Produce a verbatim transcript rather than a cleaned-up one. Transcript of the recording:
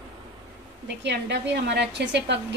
देखिए अंडा भी हमारा अच्छे से पक गया।